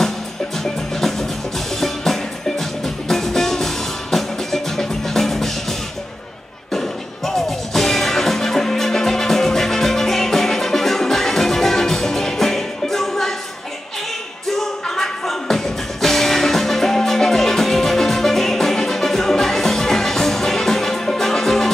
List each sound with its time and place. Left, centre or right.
1.8 s music: centre
14.6 s music: centre